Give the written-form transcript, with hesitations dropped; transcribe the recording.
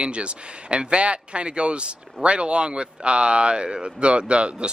Hinges. And that kind of goes right along with the